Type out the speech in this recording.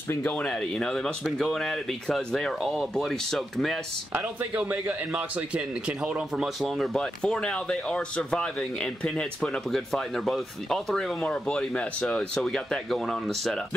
Been going at it, you know? They must have been going at it because they are all a bloody soaked mess. I don't think Omega and Moxley can hold on for much longer, but for now, they are surviving, and Pinhead's putting up a good fight, and they're both, all three of them are a bloody mess, so we got that going on in the setup.